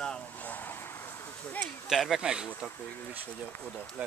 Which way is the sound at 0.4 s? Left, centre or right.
Left.